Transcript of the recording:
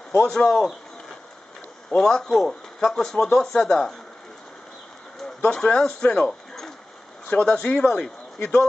Pozvao ovako kako smo do sada dostojanstveno se odazivali i dolazili.